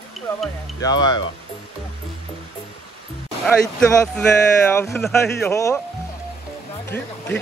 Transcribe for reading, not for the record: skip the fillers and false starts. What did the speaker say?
やばいね。やばいわ。あ、行ってますね。危ないよ。